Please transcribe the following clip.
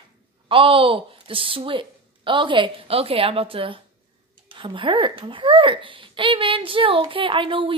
Oh, the switch. Okay, I'm about to... I'm hurt. I'm hurt. Hey, man, chill, okay? I know we